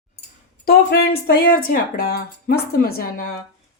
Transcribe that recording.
તો ફ્રેન્ડ્સ, તૈયાર છે આપણા મસ્ત મજાના.